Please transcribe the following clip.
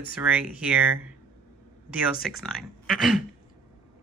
It's right here, D069.